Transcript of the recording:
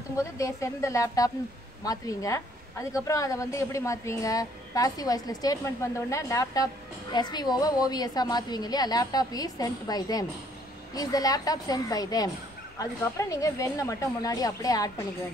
போது they sent the லேப்டாப்னு மாற்றுவீங்க. அதுக்கப்புறம் அதை வந்து எப்படி மாற்றுவீங்க? பாசிவ் வாய்ஸில் ஸ்டேட்மெண்ட் வந்தோடனே லேப்டாப் எஸ்விஓவை ஓவிஎஸ்ஸாக மாற்றுவீங்க இல்லையா? Laptop is sent by them. Is the laptop sent by them? அதுக்கப்புறம் நீங்கள் வெண்ணை மட்டும் முன்னாடி அப்படியே ஆட் பண்ணிக்க.